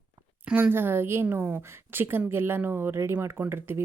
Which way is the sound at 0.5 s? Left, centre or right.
Right.